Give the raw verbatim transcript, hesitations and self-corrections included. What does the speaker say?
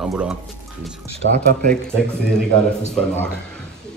Abo da. Peace. Starter Pack, Sechsjähriger, der Fußball mag.